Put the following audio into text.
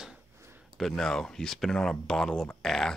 But no, you spend it on a bottle of ass.